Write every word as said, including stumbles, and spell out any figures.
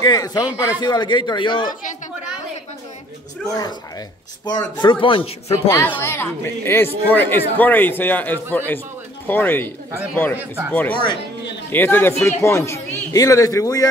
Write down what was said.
Que son parecidos al Gatorade. Yo. Sport. Fruit Punch, Fruit Punch. Es por, es por se llama, es por, es por, es por, es por. Y este es de Fruit Punch. Y lo distribuye.